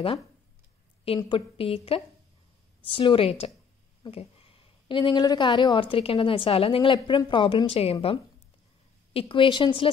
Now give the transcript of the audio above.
എഴുതാം. Input peak, slew rate. Okay, ഇനി നിങ്ങളൊരു കാര്യം ഓർത്തിരിക്കേണ്ടതെന്ന് വെച്ചാൽ, നിങ്ങൾ എപ്പോഴും പ്രോബ്ലം ചെയ്യുമ്പം ഇക്വേഷൻസിൽ